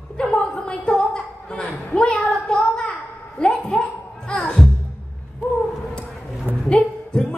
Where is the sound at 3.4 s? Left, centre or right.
Left.